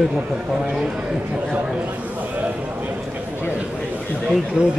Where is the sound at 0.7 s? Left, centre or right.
Centre.